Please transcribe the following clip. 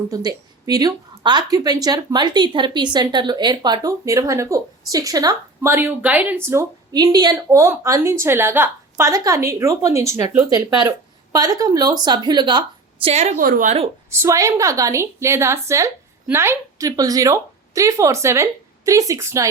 ఉంటుంది. వీరు acupuncture, multi therapy సెంటర్లు ఏర్పాటు, నిర్వహణకు శిక్షణ మరియు గైడెన్స్ ను ఇండియన్ ఓం అందించేలాగా పథకాన్ని రూపొందించినట్లు తెలిపారు. పథకంలో సభ్యులుగా చేరగోరు వారు స్వయంగా గాని లేదా సెల్ 9000347369.